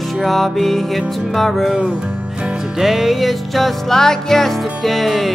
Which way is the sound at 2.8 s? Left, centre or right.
Centre.